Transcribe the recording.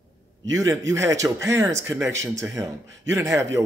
You had your parents' connection to him. You didn't have your